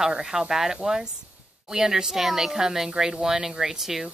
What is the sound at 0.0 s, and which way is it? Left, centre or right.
Speech, centre.